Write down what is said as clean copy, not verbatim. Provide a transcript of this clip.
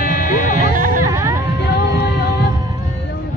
Ya Allah, ya Allah.